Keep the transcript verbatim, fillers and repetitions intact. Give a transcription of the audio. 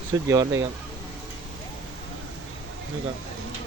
สุดยอดเลยครับ นี่ครับ